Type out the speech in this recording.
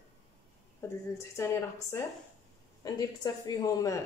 هاد التحتاني راه قصير. عندي الكتاف فيهم.